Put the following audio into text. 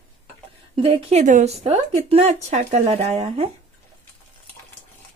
देखिए दोस्तों, कितना अच्छा कलर आया है।